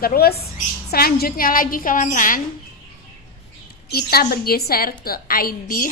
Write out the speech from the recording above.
Terus selanjutnya lagi kawan Ran, kita bergeser ke ID.